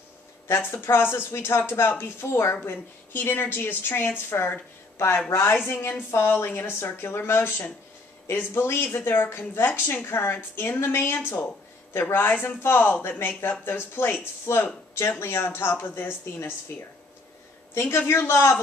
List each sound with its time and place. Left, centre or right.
0.5 s a woman's voice: left
18.0 s speech: left